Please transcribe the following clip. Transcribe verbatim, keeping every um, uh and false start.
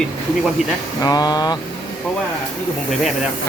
คุณมีความผิดนะ อ๋อ เพราะว่านี่คือผมเผยแพร่ไปแล้ว